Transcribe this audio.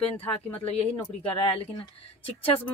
था कि मतलब यही नौकरी कर रहा है, लेकिन शिक्षक।